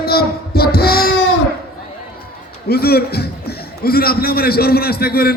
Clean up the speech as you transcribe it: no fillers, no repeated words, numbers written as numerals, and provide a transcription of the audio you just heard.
নাম পাঠান। হুজুর, হুজুর, আপনি আমার সর্বনাশটা করেন।